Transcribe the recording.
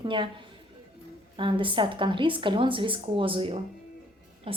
Десятка англійська, льон з віскозою.